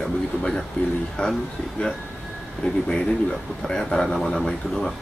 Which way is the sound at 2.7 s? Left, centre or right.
Centre.